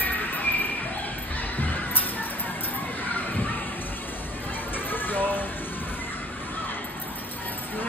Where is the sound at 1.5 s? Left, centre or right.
Left.